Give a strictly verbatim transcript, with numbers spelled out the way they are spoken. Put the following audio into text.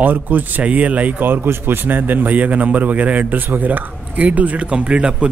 और कुछ चाहिए लाइक और कुछ पूछना है, then भैया का नंबर वगैरह, एड्रेस वगैरह ए to Z complete आपको।